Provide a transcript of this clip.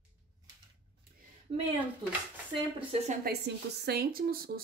Mentos, sempre 65 cêntimos o